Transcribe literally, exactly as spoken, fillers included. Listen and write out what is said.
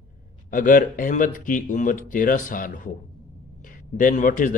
अगर अहमद की उम्र तेरह साल हो, then what is the